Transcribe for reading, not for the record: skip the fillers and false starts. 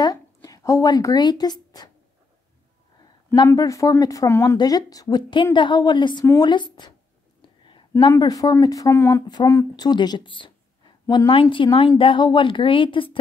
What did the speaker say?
هو ال greatest number formed from one digit، وال 10 ده هو ال smallest number formed from two digits، وال 99 ده هو ال greatest.